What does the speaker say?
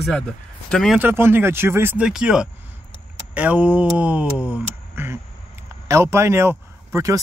Rapaziada, também outro ponto negativo é isso daqui, ó. É o painel, porque eu